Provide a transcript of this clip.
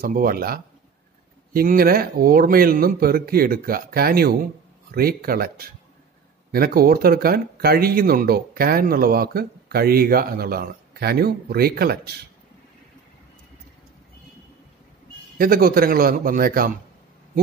സംഭവമല്ല. ഇങ്ങനെ ഓർമ്മയിൽ നിന്നും പെറുക്കിയെടുക്കുക. Can you recollect? നിനക്ക് ഓർത്തെടുക്കാൻ കഴിയുന്നുണ്ടോ? ക്യാൻ എന്നുള്ള വാക്ക് കഴിയുക എന്നുള്ളതാണ്. Can you recollect? എന്തൊക്കെ ഉത്തരങ്ങൾ വന്നേക്കാം?